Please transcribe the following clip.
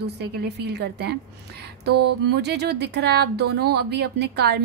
दूसरे के लिए फील करते हैं। तो मुझे जो दिख रहा है, आप दोनों अभी अपने कार्मिक।